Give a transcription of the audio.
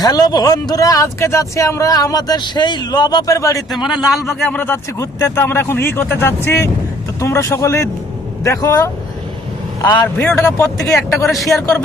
Hello বন্ধুরা, আজকে যাচ্ছি আমরা আমাদের সেই লবাপের বাড়িতে, মানে লালবাগে আমরা যাচ্ছি ঘুরতে। তো আমরা এখন করতে যাচ্ছি, তো তোমরা সকলেই দেখো আর ভিডিওটাকে প্রত্যেকে একটা করে শেয়ার করবে।